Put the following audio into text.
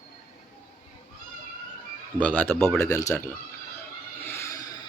बघ आता बबड्या त्याला चारलं.